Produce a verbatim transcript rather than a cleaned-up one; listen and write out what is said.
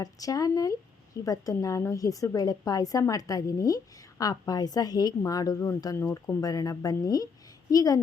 Channel. ಇವತ್ತು ನಾನು ಹೆಸರುಬೇಳೆ ಪಾಯಸ ಮಾಡ್ತಾಯಿದ್ದೀನಿ. ಆ ಪಾಯಸ ಹೇಗೆ ಮಾಡೋದು ಅಂತ ನೋಡ್ಕೊಂಬರೋಣ ಬನ್ನಿ. ಈಗ.